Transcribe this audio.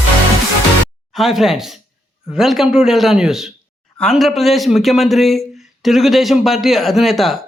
Hi friends, welcome to Delta News. Andhra Pradesh ముఖ్యమంత్రి, Telugu Desam party అధినేత.